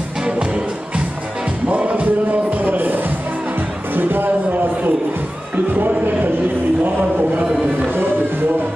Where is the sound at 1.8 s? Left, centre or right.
Right.